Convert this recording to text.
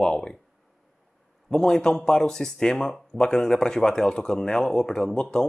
Huawei. Vamos lá então para o sistema. O bacana é que dá para ativar a tela tocando nela ou apertando o botão.